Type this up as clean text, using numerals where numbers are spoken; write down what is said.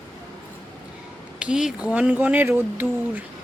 কি গনগনে রোদ্দুর।